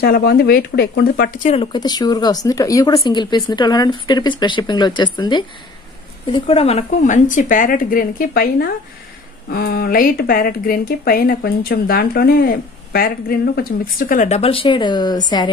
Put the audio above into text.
చాలా బాగుంది. వెయిట్ కూడా ఎక్కువ ఉంటుంది. పట్టు చీర లుక్ అయితే షూర్ గా వస్తుంది. ఇది కూడా సింగిల్ పీస్ ఉంది. 1250 rupees plus shipping లో వచ్చేస్తుంది. ఇది కూడా మనకు మంచి ప్యారెట్ గ్రీన్ కి పైన light parrot green కి పైన కొంచెం దాంట్లోనే ప్యారెట్ గ్రీన్ లో కొంచెం mixed colour double shade sari.